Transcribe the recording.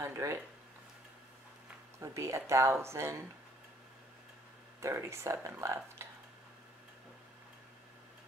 100 would be 1,037 left.